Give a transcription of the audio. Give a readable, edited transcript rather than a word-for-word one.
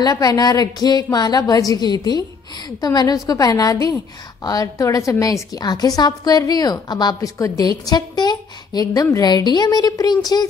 माला पहना रखी है, एक माला बच गई थी तो मैंने उसको पहना दी। और थोड़ा सा मैं इसकी आंखें साफ कर रही हूँ। अब आप इसको देख सकते हैं, एकदम रेडी है मेरी प्रिंसेस।